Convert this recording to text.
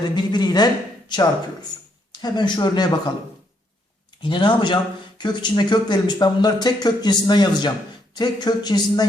Birbiriyle çarpıyoruz. Hemen şu örneğe bakalım. Yine ne yapacağım? Kök içinde kök verilmiş. Ben bunları tek kök cinsinden yazacağım. Tek kök cinsinden.